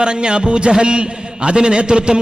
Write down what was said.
പറഞ്ഞ അബൂജഹൽ, അതിന് നേതൃത്വം.